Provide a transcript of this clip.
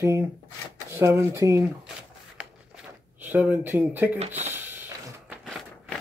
17, 17 tickets.